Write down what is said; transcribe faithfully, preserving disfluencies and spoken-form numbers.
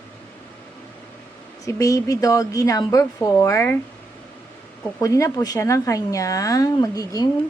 Si baby doggy number four, kukunin na po siya ng kanyang magiging